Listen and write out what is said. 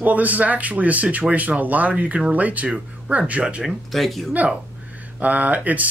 Well, this is actually a situation a lot of you can relate to. We aren't judging. Thank you. No. It's